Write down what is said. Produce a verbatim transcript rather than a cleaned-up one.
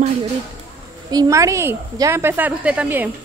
Mari ahorita. Y Mari, ya va a empezar usted también.